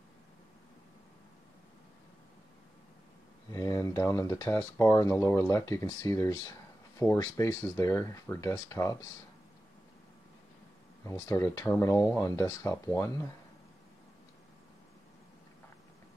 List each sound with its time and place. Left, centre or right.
3.5 s speech: centre
11.1 s speech: centre